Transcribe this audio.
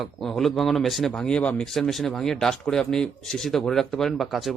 হলুদ ভাঙানো মেশিনে ভাঙিয়ে বা মিক্সার মেশিনে ভাঙিয়ে ডাস্ট করে আপনি শিশিতে ভরে রাখতে পারেন বা কাচের।